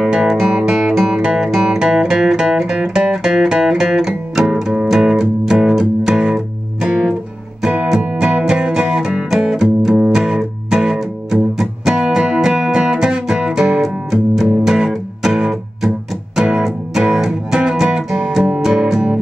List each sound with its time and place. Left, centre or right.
0.1 s music: centre